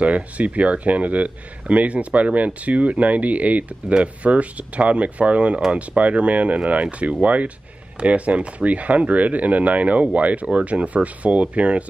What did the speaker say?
A CPR candidate. Amazing Spider-Man 298, the first Todd McFarlane on Spider-Man in a 9.2 white. ASM 300 in a 9.0 white, origin first full appearance.